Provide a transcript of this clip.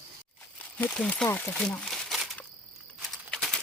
เห็ดเผิ้งสาดจ้ะพี่น้อง